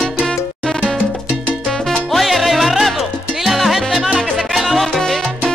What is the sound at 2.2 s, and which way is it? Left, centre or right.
Music, centre.